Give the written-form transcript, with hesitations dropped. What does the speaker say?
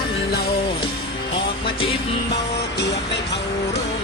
เรา ออกมาจิบเบาเกือบได้เข้าโรง